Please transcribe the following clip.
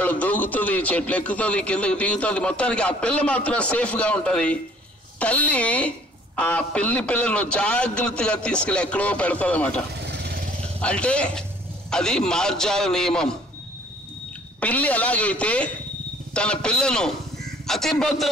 దూకుతుంది, చెట్లు ఎక్కుతుంది, కిందకి దిగుతుంది. మొత్తానికి ఆ పిల్ల మాత్రం సేఫ్గా ఉంటుంది. తల్లి ఆ పిల్లి పిల్లను జాగ్రత్తగా తీసుకెళ్ళి ఎక్కడో పెడుతుంది అన్నమాట. అంటే అది మార్జాల నియమం. పిల్లి ఎలాగైతే తన పిల్లను అతి భద్ర